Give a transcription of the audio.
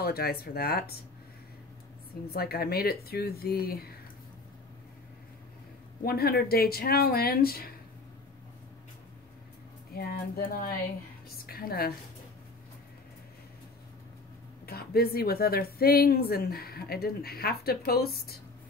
Apologize for that. Seems like I made it through the 100-day challenge, and then I just kind of got busy with other things and I didn't have to post.